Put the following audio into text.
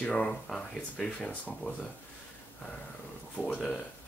He's a very famous composer for the